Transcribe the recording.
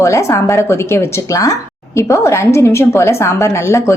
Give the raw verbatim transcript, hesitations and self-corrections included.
போல் சாம்பாரை கொதிக்க வச்சுக்கலாம். இப்போ ஒரு அஞ்சு நிமிஷம் போல் சாம்பார் நல்லா கொதி.